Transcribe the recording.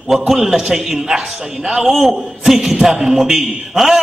Wa kulla shay'in ahsaynahu fi kitabin mubin.